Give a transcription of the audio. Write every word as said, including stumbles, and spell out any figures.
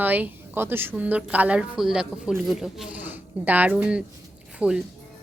হয়। কত সুন্দর কালারফুল দেখো ফুলগুলো, দারুণ ফুল।